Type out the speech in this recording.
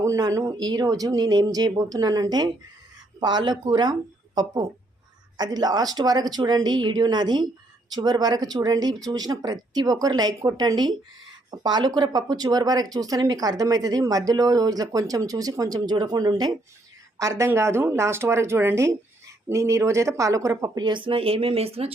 ఉన్నాను. ఈరోజు నేను ఏం చేయబోతున్నానంటే పాలకూర పప్పు. అది లాస్ట్ వరకు చూడండి, వీడియో నాది చివరి వరకు చూడండి. చూసిన ప్రతి ఒక్కరు లైక్ కొట్టండి. పాలకూర పప్పు చివరి వరకు చూస్తేనే మీకు అర్థమవుతుంది. మధ్యలో ఇట్లా కొంచెం చూసి కొంచెం చూడకుండా ఉంటే అర్థం కాదు. లాస్ట్ వరకు చూడండి. నేను ఈరోజైతే పాలకూర పప్పు చేస్తున్నా. ఏమేమి వేస్తున్నా.